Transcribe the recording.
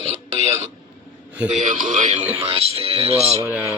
Kuya, kuya, kuya, mga master. Kumuha ako ng